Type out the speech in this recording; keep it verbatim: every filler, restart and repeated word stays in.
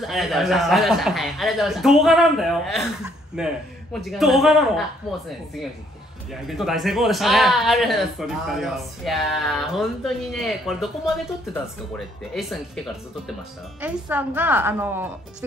ありがとうございました。ありがとうございました。はい、ありがとうございました。動画なんだよ。ねえ。もう時間動画なの。あ、もうすでに次の日。いや、イベント大成功でしたね。あー、ありがとうございます。本当に二人は。いやー、本当にね、これどこまで撮ってたんですか、これって。S さん来てからずっと撮ってました。 S さんがあの来て。